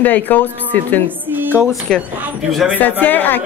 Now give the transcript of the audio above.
Belle cause, puis c'est une cause que Puis vous avez ça tient à